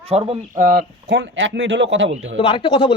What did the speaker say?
সর্বক্ষণ 1 মিনিট হলেও কথা বলতে হবে। তবে আরেকটা কথা।